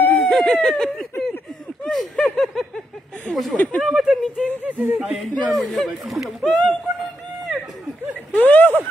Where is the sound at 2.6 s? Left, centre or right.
Centre.